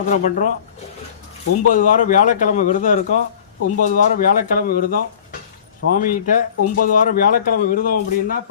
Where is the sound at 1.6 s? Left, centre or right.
Left.